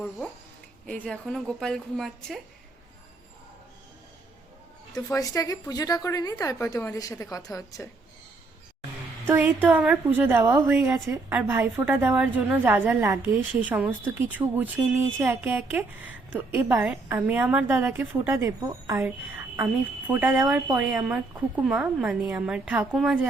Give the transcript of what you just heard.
করব। এই যে এখনও গোপাল ঘুমাচ্ছে। তো ফার্স্ট আগে পুজোটা করে নিই, তারপর তোমাদের সাথে কথা হচ্ছে। তো এই তো আমার পুজো দেওয়াও হয়ে গেছে। আর ভাইফোঁটা দেওয়ার জন্য যা যা লাগে সেই সমস্ত কিছু গুছিয়ে নিয়েছে একে একে। তো এবার আমি আমার দাদাকে ফোঁটা দেব। আর আমি ফোঁটা দেওয়ার পরে আমার খুকুমা, মানে আমার ঠাকুমা যে